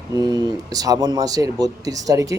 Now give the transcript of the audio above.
শ্রাবণ মাসের 32 তারিখে।